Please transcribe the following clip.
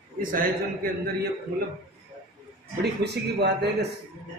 इस आयोजन के अंदर ये मतलब बड़ी खुशी की बात है कि।